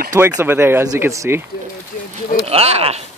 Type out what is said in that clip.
Twigs over there, as you can see. Ah!